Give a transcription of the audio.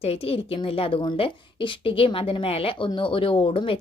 ആയിട്ട് ഇരിക്കുന്നില്ല. അതുകൊണ്ട് ഇഷ്ടികയും അതിന് മേലെ ഒന്ന് ഒരു ഓടും.